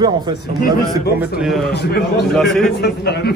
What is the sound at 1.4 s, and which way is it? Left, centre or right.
Speech, centre.